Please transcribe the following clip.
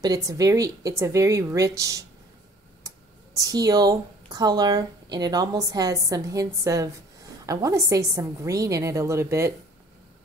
But it's a very rich teal color, and it almost has some hints of, I want to say some green in it a little bit.